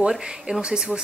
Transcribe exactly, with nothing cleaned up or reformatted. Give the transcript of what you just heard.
Eu não sei se você